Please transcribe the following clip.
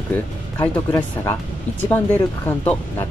快特らしさが一番出る区間となっ